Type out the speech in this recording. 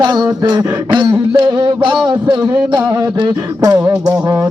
দেখিলে বাসে না রে পবন।